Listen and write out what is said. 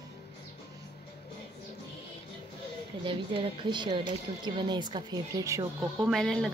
अभी ज़रा खुश हो रहा है क्योंकि मैंने इसका favourite show cocoa melon.